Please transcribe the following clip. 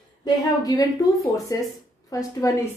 They have given two forces. First one is